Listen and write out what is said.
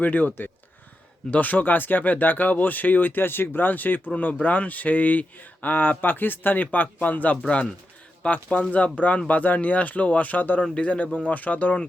ভিডিওতে। দর্শক, আজকে আপনাদের দেখাবো সেই ঐতিহাসিক ব্র্যান্ড, সেই পুরনো ব্র্যান্ড, সেই পাকিস্তানি পাক পাঞ্জাব ব্র্যান্ড। পাক পাঞ্জাব ব্র্যান্ড বাজার নিয়ে আসলো অসাধারণ ডিজাইন এবং অসাধারণ।